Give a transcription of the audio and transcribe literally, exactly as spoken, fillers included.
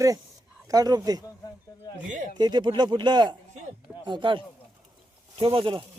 रे काढ रोप ते ते ते फुटलं फुटलं. हा, काढ, ठेव बाजूला.